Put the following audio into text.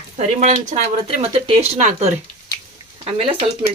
ಪರಿಮಳ ಚೆನ್ನಾಗಿ ಬರುತ್ತೆ ಮತ್ತು ಟೇಸ್ಟ್ನ ಆಗ್ತಾವ್ರಿ. ಆಮೇಲೆ ಸ್ವಲ್ಪ.